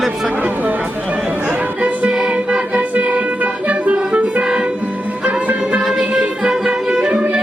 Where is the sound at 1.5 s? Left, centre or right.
Right.